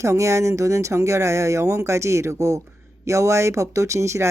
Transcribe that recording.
경외하는 도는 정결하여 영원까지 이르고 여호와의 법도 진실하여.